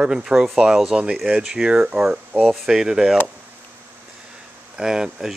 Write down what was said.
Carbon profiles on the edge here are all faded out, and as